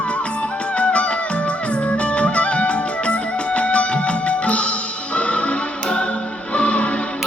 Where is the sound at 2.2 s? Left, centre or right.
Left.